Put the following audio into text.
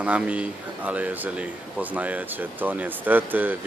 Nami, ale jeżeli poznajecie, to niestety.